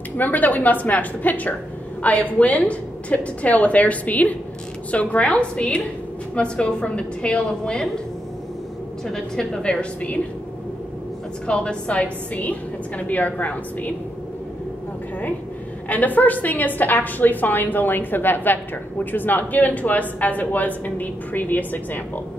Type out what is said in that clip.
Remember that we must match the picture. I have wind tip to tail with airspeed, so groundspeed must go from the tail of wind to the tip of airspeed. Let's call this side C. It's going to be our ground speed. Okay. And the first thing is to actually find the length of that vector, which was not given to us as it was in the previous example.